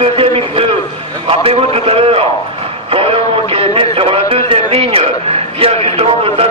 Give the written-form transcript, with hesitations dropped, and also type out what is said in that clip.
Deuxième X2. Rappelez-vous tout à l'heure, Florian qui était sur la deuxième ligne vient justement de